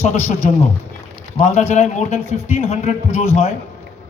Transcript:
সদস্যের জন্য। মালদা জেলায় মোর দেন 1500 পুজোজ হয়।